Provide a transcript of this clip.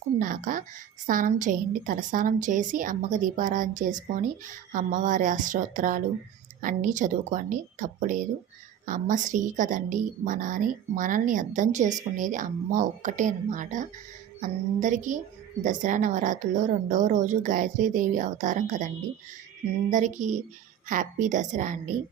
కున్నాక స్నానం చేయండి. తలస్నానం చేసి అమ్మకి దీపారాధన చేసుకొని అమ్మవారి అష్టోత్తరాలు అన్నీ చదువుకోండి, తప్పులేదు. అమ్మ శ్రీ కదండి, మనల్ని అర్థం చేసుకునేది అమ్మ ఒక్కటే అన్నమాట. అందరికీ దసరా నవరాత్రుల్లో రెండవ రోజు గాయత్రీదేవి అవతారం కదండి. అందరికీ హ్యాపీ దసరా అండి.